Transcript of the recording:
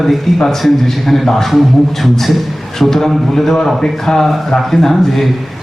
দেখতেই পাচ্ছেন যে সেখানে দাশুর মুখ ঝুলছে, সুতরাং বলে দেওয়ার অপেক্ষা রাখে না যে।